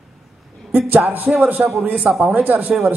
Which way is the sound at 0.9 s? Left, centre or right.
Right.